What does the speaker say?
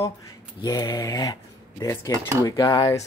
Yeah, let's get to it, guys.